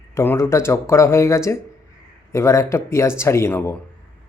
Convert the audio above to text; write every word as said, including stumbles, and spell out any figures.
টমেটোটা চপ করা হয়ে গেছে। এবার একটা পেঁয়াজ ছাড়িয়ে নেব।